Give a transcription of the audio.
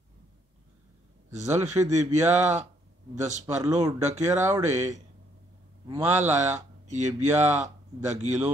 زلفې دې بیا د سپرلو ډکې راوړې، ماله یې بیا د ګیلو.